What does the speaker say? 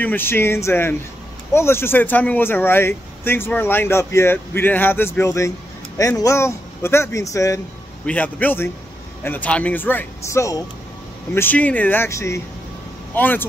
Machines, and well, let's just say the timing wasn't right. Things weren't lined up yet. We didn't have this building. And well, with that being said, we have the building and the timing is right. So the machine is actually on its